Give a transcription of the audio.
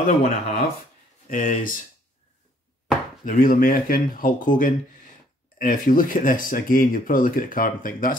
Other one I have is the Real American Hulk Hogan. And if you look at this again, you'll probably look at the card and think that's